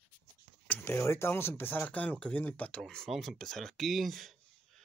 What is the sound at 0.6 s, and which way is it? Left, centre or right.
Speech, left.